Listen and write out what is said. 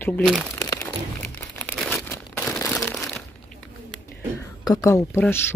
Рублей. Какао-порошок.